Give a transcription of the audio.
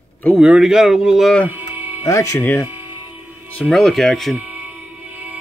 Oh, we already got a little action here. Some relic action.